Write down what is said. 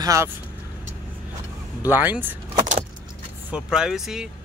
Have blinds for privacy.